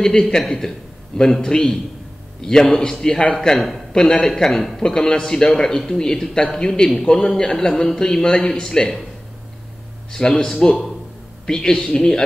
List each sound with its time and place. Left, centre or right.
0.0 s a man's voice: centre
3.5 s a man's voice: centre
3.9 s a man's voice: centre
4.3 s a man's voice: centre
10.1 s a man's voice: centre